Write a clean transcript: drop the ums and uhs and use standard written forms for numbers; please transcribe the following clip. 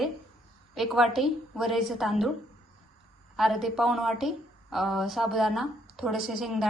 एक वाटी वरईचं तांदूळ, अर्धे पाऊण वाटी साबुदाणा, थोडेसे शेंगदाणे.